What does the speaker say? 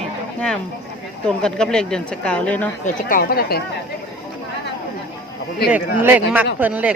งามตรงกันกับเลขเดือนสกาวเลยเนาะ เกิดจะเก่าก็จะใส่ เลขมักเพิ่นเลข